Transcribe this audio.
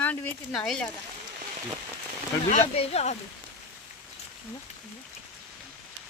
માંડવી ના હેલ્યા હતા. આ બે જો, આ બે.